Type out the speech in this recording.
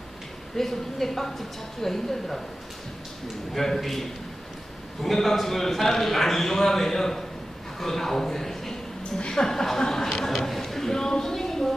그래서 동네 빵집 찾기가 힘들더라고요. 그러니까 이 동네 빵집을 사람들이 많이 이용하면요 밖으로 나오게 돼요. 그럼 선생님은.